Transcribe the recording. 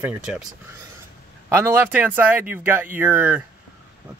Fingertips. On the left-hand side, you've got your, let's